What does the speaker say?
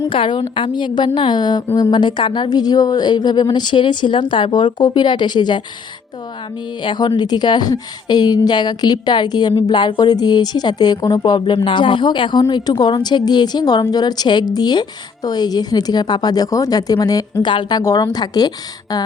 কারণ আমি একবার না মানে কান্নার ভিডিও এইভাবে মানে সেরেছিলাম, তারপর কপিরাইট এসে যায়। তো আমি এখন ঋতিকার এই জায়গা ক্লিপটা আর কি আমি ব্লার করে দিয়েছি যাতে কোনো প্রবলেম না হয়। যাই হোক, এখন একটু গরম ছেঁক দিয়েছি, গরম জলের ছেঁক দিয়ে তো এই যে ঋতিকার পাপা দেখো, যাতে মানে গালটা গরম থাকে।